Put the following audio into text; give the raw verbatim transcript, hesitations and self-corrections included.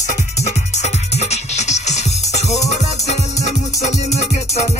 छोड़ देल मुस्लिम के तने।